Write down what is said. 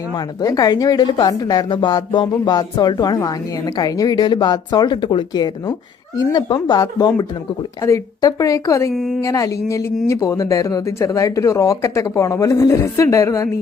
ആണിത്. ഞാൻ കഴിഞ്ഞ വീഡിയോയിൽ പറഞ്ഞിട്ടുണ്ടായിരുന്നു ബാത്ത് ബോംബും ബാത്ത് സോൾട്ടും ആണ് വാങ്ങിയതെന്ന്. കഴിഞ്ഞ വീഡിയോയിൽ ബാത്ത് സോൾട്ട് ഇട്ട് കുളിക്കുകയായിരുന്നു. ഇന്നിപ്പം ബാത്ത് ബോംബ് ഇട്ട് നമുക്ക് കുളിക്കാം. അത് ഇട്ടപ്പോഴേക്കും അതിങ്ങനെ അലിഞ്ഞലിഞ്ഞ് പോകുന്നുണ്ടായിരുന്നു. അത് ചെറുതായിട്ടൊരു റോക്കറ്റൊക്കെ പോണ പോലെ നല്ല രസമുണ്ടായിരുന്നു ആ.